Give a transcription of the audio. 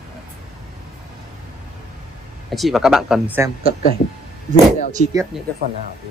Anh chị và các bạn cần xem cận cảnh video chi tiết những cái phần nào thì